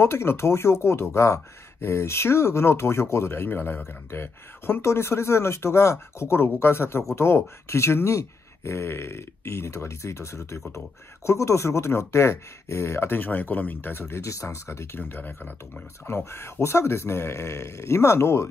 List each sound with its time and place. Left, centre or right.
0.0 s speech: left
13.2 s speech: left
14.3 s speech: left